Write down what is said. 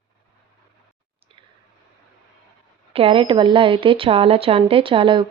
Carrot వల్ల అయితే చాలా అంటే చాలా.